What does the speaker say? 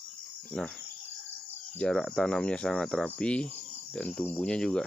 Nah, jarak tanamnya sangat rapi dan tumbuhnya juga